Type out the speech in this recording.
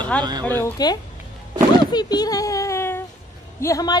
बाहर खड़े होके कॉफी पी रहे हैं। ये हमारी।